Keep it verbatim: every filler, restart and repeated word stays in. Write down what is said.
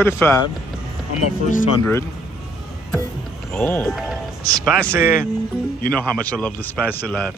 thirty-five on my first hundred. Oh, spicy. You know how much I love the spicy life.